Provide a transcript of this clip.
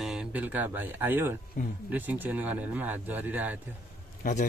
बेलुका भाइ आयो, ड्रेसिङ चेन्ज गर्ने बेलामा हात झरिरहेको थियो। हजुर।